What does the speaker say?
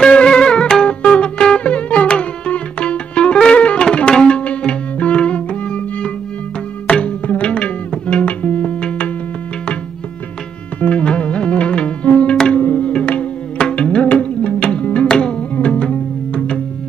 (no speech)